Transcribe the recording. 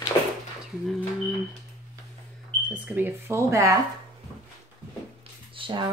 Turn it on. So it's gonna be a full bath, shower.